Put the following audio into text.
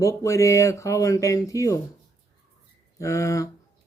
બપોરે ખાવાનો ટાઈમ થયો.